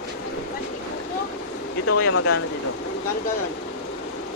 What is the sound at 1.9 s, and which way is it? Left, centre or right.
Speech, left.